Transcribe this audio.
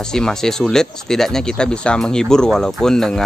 Masih sulit, setidaknya kita bisa menghibur walaupun dengan.